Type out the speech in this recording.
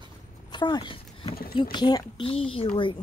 Frost, you can't be here right now.